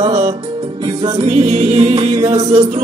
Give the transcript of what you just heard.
Измина с